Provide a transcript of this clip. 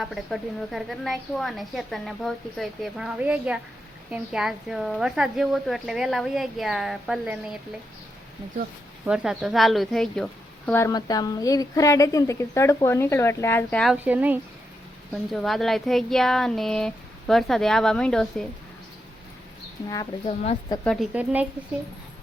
આપણે કઢીનો વઘાર કરી નાખ્યો અને શેતનને ભવતી કઈ તે ભણવા વયા ગયા, કેમ કે આજ વરસાદ જેવું હતું એટલે વહેલા વયા ગયા, પલ્લે નહીં એટલે. ને જો વરસાદ તો ચાલુ થઈ ગયો. સવારમાં તો આમ એવી ખરાડ હતી ને તો કે તડકો નીકળ્યો એટલે આજ કાંઈ આવશે નહીં, પણ જો વાદળાઈ થઈ ગયા અને વરસાદે આવવા માંડ્યો છે. અને આપણે જો મસ્ત કઢી કરી નાખી છે.